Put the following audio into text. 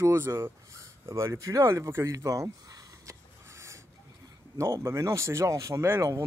Chose, bah, elle n'est plus là à l'époque à Villepin. Hein. Non, bah maintenant c'est genre on s'en mêle, on vend.